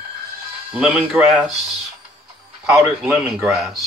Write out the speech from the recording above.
Lemongrass, powdered lemongrass.